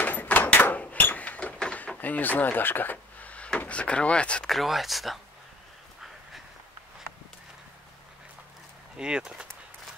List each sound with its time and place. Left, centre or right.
0.0 s door: left
1.6 s speech: centre
4.5 s speech: centre
8.9 s speech: centre